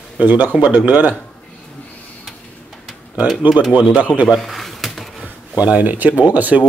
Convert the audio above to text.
Rồi chúng ta không bật được nữa này. Đấy, nút bật nguồn chúng ta không thể bật. Quả này lại chết bố cả CPU.